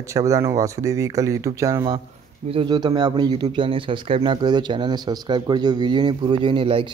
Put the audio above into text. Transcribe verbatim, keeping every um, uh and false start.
છે બધાનું Vasudev vehicle YouTube ચેનલમાં. મિત્રો, જો તમે આપણી યુટ્યુબ ચેનલને સબસ્ક્રાઈબ ના કરી તો ચેનલને સબસ્ક્રાઈબ કરજો, વિડીયોને પૂરો જોઈને લાઇક.